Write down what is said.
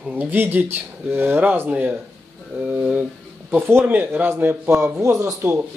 Видеть разные по форме, разные по возрасту.